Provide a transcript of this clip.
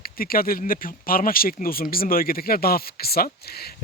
Dikkat edildiğinde parmak şeklinde uzun. Bizim bölgedekiler daha kısa.